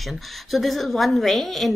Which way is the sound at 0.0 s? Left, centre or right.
Centre.